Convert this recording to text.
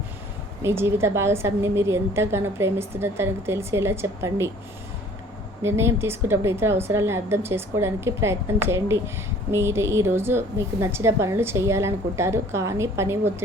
మీ జీవిత భాగస్వామిని మీరు ఎంతగానో ప్రేమిస్తున్నారో తనకు తెలిసేలా చెప్పండి. నిర్ణయం తీసుకునేటప్పుడు ఇతర అవసరాలను అర్థం చేసుకోవడానికి ప్రయత్నం చేయండి. మీరు ఈరోజు మీకు నచ్చిన పనులు చేయాలనుకుంటారు, కానీ పని ఒత్తిడి.